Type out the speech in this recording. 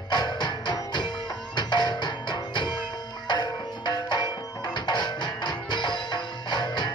(no speech)